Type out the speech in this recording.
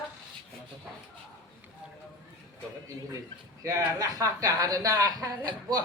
শালা হাঁটা হারে না।